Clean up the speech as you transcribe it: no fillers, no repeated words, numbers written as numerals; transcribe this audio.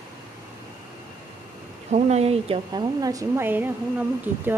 Hoob no yog cov phaiv hoob no tsis muaj es na, hoob no muaj kis cua.